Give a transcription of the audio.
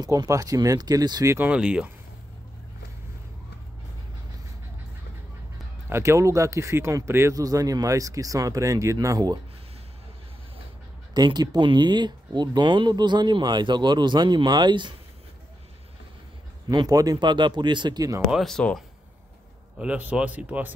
Compartimento que eles ficam ali, ó. Aqui é o lugar que ficam presos os animais que são apreendidos na rua. Tem que punir o dono dos animais. Agora os animais não podem pagar por isso aqui não. Olha só. Olha só a situação.